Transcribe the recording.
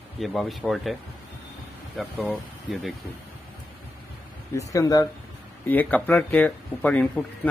ये 22 वोल्ट है। आपको ये देखिए, इसके अंदर ये कपलर के ऊपर इनपुट कितना।